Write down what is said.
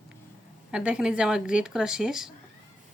আর দেখেন এই যে আমার গ্রেট করা শেষ।